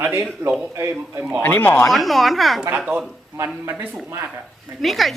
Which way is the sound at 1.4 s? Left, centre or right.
Left.